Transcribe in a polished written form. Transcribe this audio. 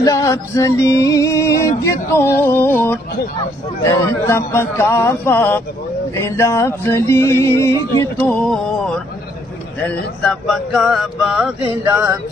غلاف ځلیږي تور، دلته په کعبه غلاف ځلیږي تور، دلته په کعبه غلاف.